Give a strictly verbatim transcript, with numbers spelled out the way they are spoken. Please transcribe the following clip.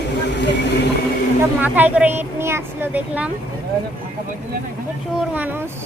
সব মাথায় করে ইট নিয়ে আসলো দেখলাম, প্রচুর মানুষ।